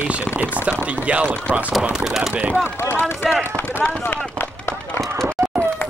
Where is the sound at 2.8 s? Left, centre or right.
Left.